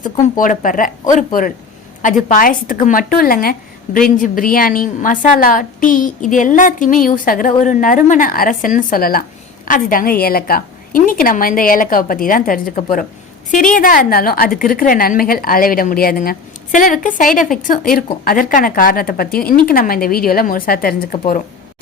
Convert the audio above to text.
போடப்படுற ஒரு பொருள். அது பாயசத்துக்கு மட்டும் இல்லைங்க, பிரிஞ்சு, பிரியாணி, மசாலா, டீ இது எல்லாத்தையுமே யூஸ் ஆகுற ஒரு நறுமண அரசன்னு சொல்லலாம். அதுதாங்க ஏலக்காய். இன்னைக்கு நம்ம இந்த ஏலக்காவை பற்றி தான் தெரிஞ்சுக்க போகிறோம். சிறியதாக இருந்தாலும் அதுக்கு இருக்கிற நன்மைகள் அளவிட முடியாதுங்க. சிலருக்கு சைடு எஃபெக்ட்ஸும் இருக்கும். அதற்கான காரணத்தை பற்றியும் இன்னைக்கு நம்ம இந்த வீடியோவில் முழுசாக தெரிஞ்சுக்க போகிறோம்.